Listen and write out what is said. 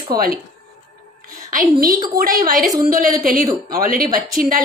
And మీకు కూడా ఈ వైరస్ ఉందో లేదో తెలీదు, ఆల్రెడీ వచ్చిందా.